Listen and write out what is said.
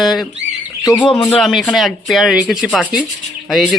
তবুও বন্ধুরা আমি এখানে এক পেয়ার রেখেছি পাখি। আর এই যে।